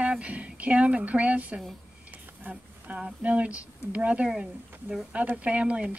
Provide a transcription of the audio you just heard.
Have Kim and Chris and Millard's brother and the other family and